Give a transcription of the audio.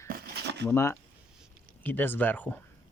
Вона йде зверху.